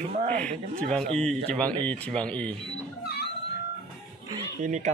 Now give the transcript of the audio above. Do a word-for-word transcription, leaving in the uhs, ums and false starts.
Cibang I, Cibang I, Cibang I. Ini Kang.